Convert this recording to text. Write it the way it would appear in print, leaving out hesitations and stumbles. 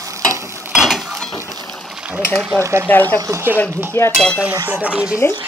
আর এখানে তরকার ডালটা ফুটছে, এবার ভুজিয়া আর তরকার মশলাটা দিয়ে দিলেই।